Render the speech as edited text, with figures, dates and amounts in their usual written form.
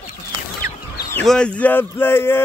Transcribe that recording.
What's up, player?